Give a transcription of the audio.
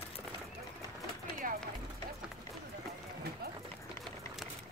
Van jou, maar ik moest even de schoenen eruit halen.